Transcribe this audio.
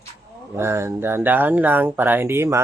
Yan, dahan-dahan lang para hindi.